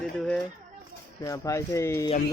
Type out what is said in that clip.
દીધું છે ને આ ભાઈ છે એ આમ.